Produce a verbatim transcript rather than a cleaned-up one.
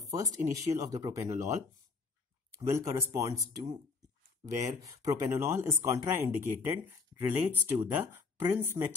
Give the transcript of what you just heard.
First initial of the propranolol will correspond to where propranolol is contraindicated relates to the Prinzmetal.